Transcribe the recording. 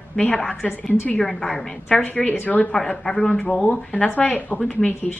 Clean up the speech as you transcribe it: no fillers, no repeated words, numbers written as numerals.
may have access into your environment. Cybersecurity is really part of everyone's role, and that's why open communication